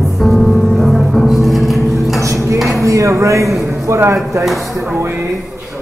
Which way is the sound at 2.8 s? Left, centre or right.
Right.